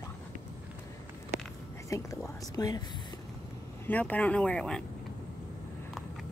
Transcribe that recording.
I think the wasp might have... Nope, I don't know where it went.